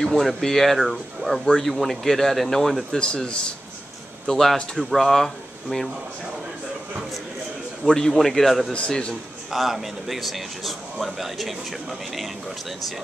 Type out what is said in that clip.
You want to be at or where you want to get at, and knowing that this is the last hurrah, I mean, what do you want to get out of this season? I mean, the biggest thing is just win a Valley Championship. I mean, and go to the NCAA.